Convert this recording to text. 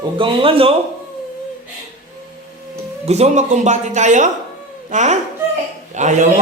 Huwag kang ano. Gusto mo magkumbate tayo? Ha? Ayaw mo.